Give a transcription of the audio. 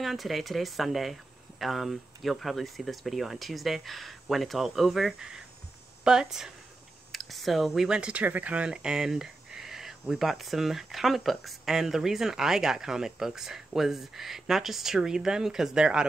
On today, today's Sunday. You'll probably see this video on Tuesday when it's all over. But, so we went to Terrificon and we bought some comic books. And the reason I got comic books was not just to read them, because they're out